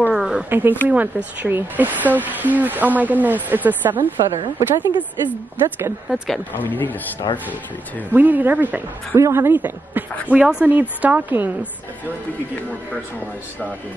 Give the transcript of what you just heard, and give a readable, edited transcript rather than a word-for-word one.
I think we want this tree. It's so cute. Oh my goodness. It's a 7-footer, which I think is that's good. That's good. Oh, we need to get a star for the tree too. We need to get everything. We don't have anything. We also need stockings. I feel like we could get more personalized stockings.